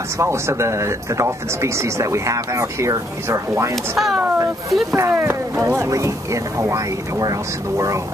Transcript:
Smallest of the dolphin species that we have out here. These are Hawaiian spinner dolphin. Flipper! Only in Hawaii, nowhere else in the world.